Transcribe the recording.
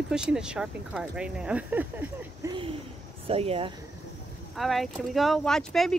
Pushing the shopping cart right now. So yeah. All right, can we go? Watch baby.